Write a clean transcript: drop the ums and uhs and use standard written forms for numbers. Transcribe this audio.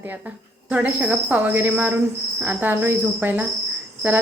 ते आता थोड्याशा गप्पा वगैरे मारून आता आलोय झोपायला. चला.